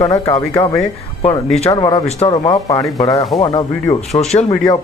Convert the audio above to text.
કાવી ગામે પણ નીચાણવાળા વિસ્તારોમાં પાણી ભરાયા હોવાના video social media.